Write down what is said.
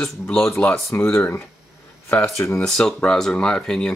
This loads a lot smoother and faster than the Silk browser in my opinion.